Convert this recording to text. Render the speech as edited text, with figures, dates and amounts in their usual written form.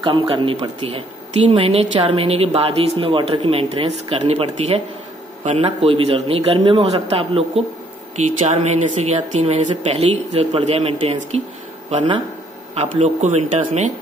कम करनी पड़ती है। 3 महीने 4 महीने के बाद ही इसमें वाटर की मेंटेनेंस करनी पड़ती है, वरना कोई भी जरूरत नहीं। गर्मियों में हो सकता है आप लोग को कि 4 महीने से या 3 महीने से पहले ही जरूरत पड़ जाए मेंटेनेंस की, वरना आप लोग को विंटर्स में।